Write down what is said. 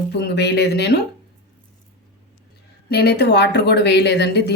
ఉప్పు వేయలేదు నేనైతే వాటర్ కూడా వేయలేదండి.